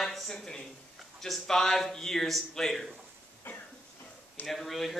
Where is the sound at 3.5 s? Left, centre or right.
Left.